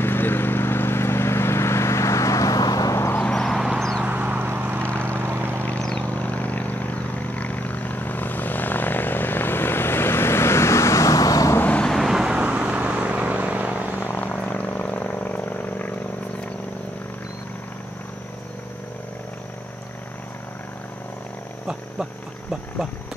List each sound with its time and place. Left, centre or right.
0.0 s vehicle: left
3.2 s a sound: centre
4.0 s vehicle: right
5.7 s vehicle: centre; by 11.5 s left
11.6 s vehicle: centre
11.9 s vehicle: centre
13.9 s frog: left